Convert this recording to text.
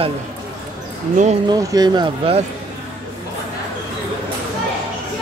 بله، 9-9 game اول.